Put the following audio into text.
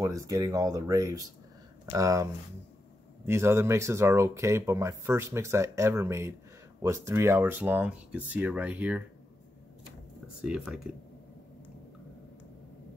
One is getting all the raves. These other mixes are okay, but my first mix I ever made was 3 hours long. You can see it right here. Let's see if I could.